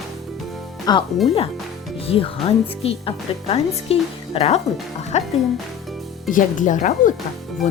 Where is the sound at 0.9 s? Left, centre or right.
Centre.